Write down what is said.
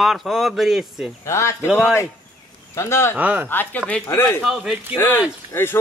আর সব বেরিয়ে এসছে। দুলা ভাই চন্দন, হ্যাঁ। আজকে ভেটকি মাছ খাও, ভেটকি মাছ। এই।